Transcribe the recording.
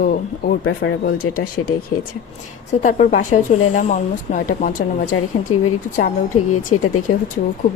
ওর preferable যেটা সেটাই খেয়েছে। সো তারপর বাসায় চলে এলাম অলমোস্ট 9:55 বাজে। আর এখান থেকে একটু চামড়া উঠে গিয়েছে, এটা দেখে হচ্ছে ও খুব